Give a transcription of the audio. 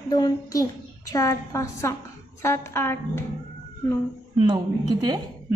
2, 3, 4, 5, 6, 7, 8, 9. 9. किती आहे?